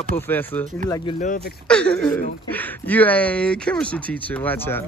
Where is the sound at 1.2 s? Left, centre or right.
Left.